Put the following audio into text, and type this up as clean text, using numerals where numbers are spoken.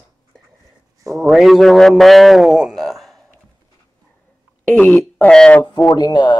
Razor Ramon, 8 of 49.